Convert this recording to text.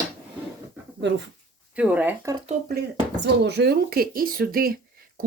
Беру пюре картоплі, зволожую руки і сюди.